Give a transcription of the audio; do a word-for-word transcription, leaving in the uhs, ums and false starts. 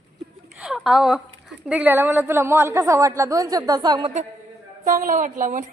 अहो, दिगल्याला म्हणलं, तुला मॉल कसा वाटला, दोन शब्दात सांग. मग ते चांगला वाटला म्हणे.